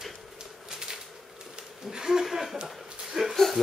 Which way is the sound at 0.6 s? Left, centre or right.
Right.